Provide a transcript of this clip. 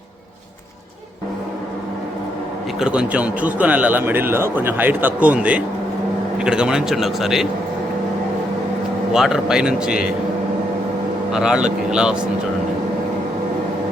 ఇక్కడ కొంచెం చూసుకొని వెళ్ళాలా, మిడిల్లో కొంచెం హైట్ తక్కువ ఉంది. ఇక్కడ గమనించండి ఒకసారి, వాటర్ పైనుంచి ఆ రాళ్ళకి ఎలా వస్తుంది చూడండి.